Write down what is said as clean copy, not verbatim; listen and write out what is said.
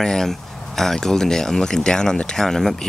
I am, Goldendale. I'm looking down on the town. I'm up here.